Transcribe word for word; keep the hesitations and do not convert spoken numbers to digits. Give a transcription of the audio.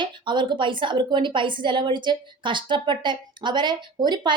അവർക്ക് പൈസ അവർക്ക് വേണ്ടി പൈസ ചിലവഴിച്ച് കഷ്ടപ്പെട്ട് അവരെ ഒരു.